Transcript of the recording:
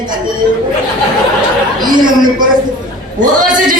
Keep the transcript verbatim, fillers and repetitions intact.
ಈ ನಮ್ಮನೆ ಪರಿಸ್ಥಿತಿ. ಹೋದ ವರ್ಷ.